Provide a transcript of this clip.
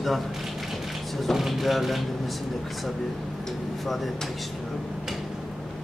Sezonun değerlendirmesini de kısa bir ifade etmek istiyorum.